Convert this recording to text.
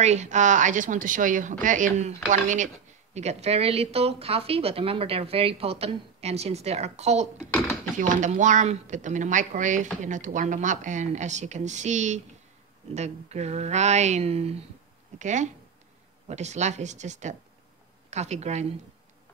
I just want to show you, okay, in 1 minute you get very little coffee, but remember they're very potent, and since they are cold, if you want them warm, put them in a microwave, to warm them up. And as you can see, the grind, okay, what is left is just that coffee grind.